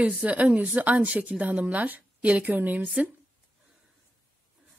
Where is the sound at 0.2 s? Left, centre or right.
Right.